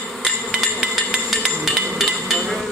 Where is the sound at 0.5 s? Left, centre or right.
Centre.